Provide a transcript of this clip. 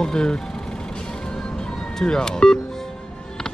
We'll do $2.